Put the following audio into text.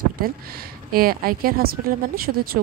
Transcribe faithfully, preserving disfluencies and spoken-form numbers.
Hospital. A eye care hospital মানে শুধু চোখ।